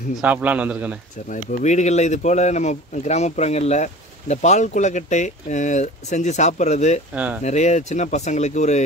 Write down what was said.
சாப்பிடலான்னு வந்திருக்கேண்ணே. சரிண்ணா, இப்போ வீடுகளில் இது போல் நம்ம கிராமப்புறங்களில் இந்த பால் கொழுக்கட்டை செஞ்சு சாப்பிட்றது நிறைய சின்ன பசங்களுக்கு ஒரு